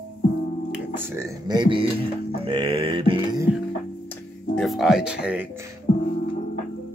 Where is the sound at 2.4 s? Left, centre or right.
Right.